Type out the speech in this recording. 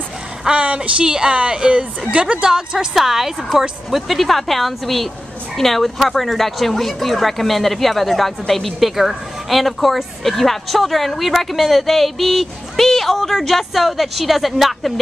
She is good with dogs her size. Of course, with 55 pounds, we, you know, with proper introduction, we would recommend that if you have other dogs that they be bigger. And of course, if you have children, we'd recommend that they be older just so that she doesn't knock them